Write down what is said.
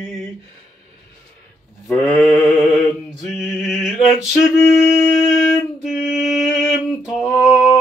Wenn sie entschwindet im Tal.